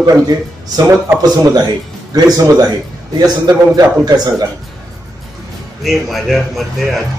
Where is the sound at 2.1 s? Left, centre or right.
Right.